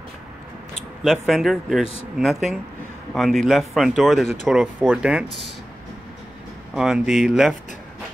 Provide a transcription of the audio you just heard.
Left fender, there's nothing. On the left front door, there's a total of 4 dents. On the left